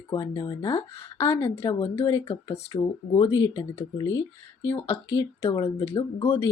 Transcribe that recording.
ಅನ್ನವನ್ನು. ಆ ನಂತರ 1.5 ಕಪ್ಪಷ್ಟು ಗೋಧಿ ಹಿಟ್ಟನ್ನು ತಗೊಳ್ಳಿ. ನೀವು ಅಕ್ಕಿ ಹಿಟ್ಟು ತಗೊಳ್ಳೋದು ಬದಲು ಗೋಧಿ.